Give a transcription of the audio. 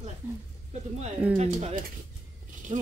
Ừ.